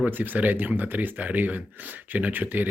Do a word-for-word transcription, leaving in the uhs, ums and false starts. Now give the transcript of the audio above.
Році в середньому на триста гривень чи на чотириста.